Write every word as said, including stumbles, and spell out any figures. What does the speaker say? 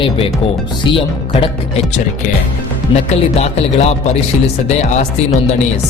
ಬೇಕು, ಸಿಎಂ ಖಡಕ್ ಎಚ್ಚರಿಕೆ. ನಕಲಿ ದಾಖಲೆಗಳ ಪರಿಶೀಲಿಸದೆ ಆಸ್ತಿ ನೋಂದಣಿ.